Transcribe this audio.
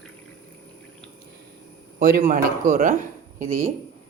1 മണിക്കൂർ ഇത് ഈ